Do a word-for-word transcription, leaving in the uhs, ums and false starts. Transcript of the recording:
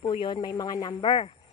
Po yun, may mga number.